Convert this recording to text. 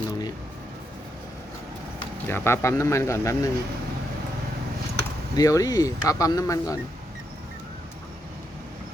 ตรงนี้ เดี๋ยวป้าปั๊มน้ำมันก่อนแป๊บนึง เดี๋ยวดิป้าปั๊มน้ำมันก่อน